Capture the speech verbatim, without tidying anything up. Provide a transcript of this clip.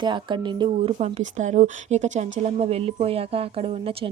అక్కడి నుండి ఊరు పంపిస్తారు. ఇక చంచలమ్మ వెళ్ళిపోయాక అక్కడ ఉన్న.